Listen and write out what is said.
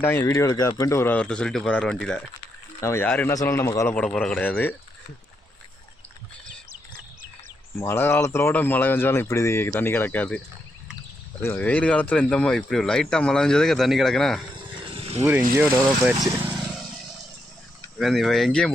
Video எடுக்க அப்படின்ட்டு ஒருத்தர் சொல்லிட்டு போகிறார் வண்டியில். நம்ம யார் என்ன சொன்னாலும் நம்ம கவலைப்பட போகிற கிடையாது. மழை காலத்தோட மழை பெஞ்சாலும் இப்படி தண்ணி கிடக்காது. அது வெயில் காலத்தில் இந்த மாதிரி இப்படி லைட்டாக மழை பெஞ்சதுக்கு தண்ணி கிடக்குன்னா ஊர் எங்கேயோ டெவலப் ஆயிடுச்சு. இவன் எங்கேயும்.